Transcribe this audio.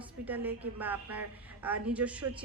হসপিটালে কিংবা আপনার নিজস্ব।